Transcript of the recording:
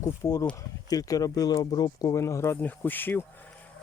Пору тільки робили обробку виноградних кущів.